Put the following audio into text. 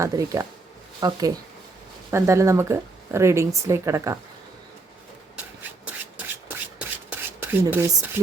ആദരിക്കാം. Okay, അപ്പം എന്തായാലും നമുക്ക് റീഡിങ്സിലേക്ക് കടക്കാം. യൂണിവേഴ്സ്.